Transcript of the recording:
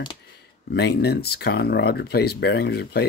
Maintenance, conrod replaced, bearings replaced.